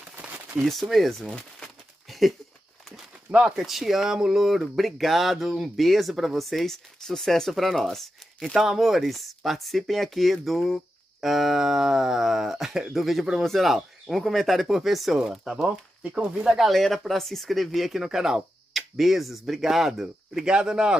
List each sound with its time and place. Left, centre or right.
0.2 s a sound: right
0.7 s speech: centre
2.0 s a sound: centre
3.3 s speech: right
3.5 s speech: centre
8.5 s speech: centre
16.0 s speech: right
16.5 s speech: centre
20.4 s speech: centre